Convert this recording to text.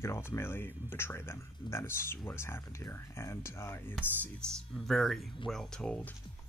Could ultimately betray them. That is what has happened here, and it's very well told.